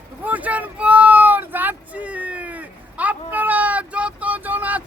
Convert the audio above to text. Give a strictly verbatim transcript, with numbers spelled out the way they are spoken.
হোসেনপুর যাচ্ছি। আপনারা যতজন।